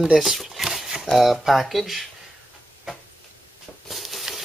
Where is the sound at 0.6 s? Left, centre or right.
Centre.